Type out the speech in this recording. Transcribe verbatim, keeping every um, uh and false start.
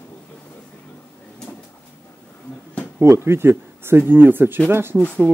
Вот, видите, соединился вчерашний слой.